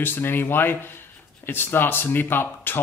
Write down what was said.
In any way, it starts to nip up.